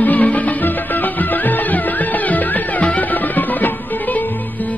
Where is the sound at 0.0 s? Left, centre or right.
Left.